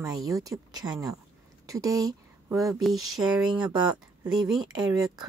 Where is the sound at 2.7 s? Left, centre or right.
Centre.